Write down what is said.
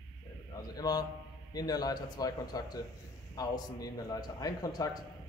Sehr gut. Also immer in der Leiter zwei Kontakte, außen neben der Leiter ein Kontakt.